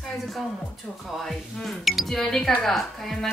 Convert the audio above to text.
サイズ感も超可愛い。こちらリカが買いま